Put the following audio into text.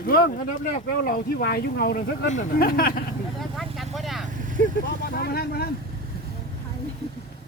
เรื่องอันดับแรกไปเอาเหล่าที่วายยุ่งเงานั่นสักกันนั่นน่ะ ท่านกันบ่เนี่ย มาท่านมาท่าน